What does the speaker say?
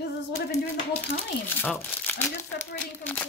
This is what I've been doing the whole time. Oh. I'm just separating from